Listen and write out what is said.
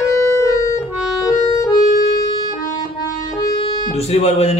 दूसरी बार बजाने।